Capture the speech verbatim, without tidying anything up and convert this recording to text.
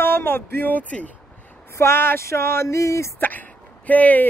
Of beauty, fashionista. Hey.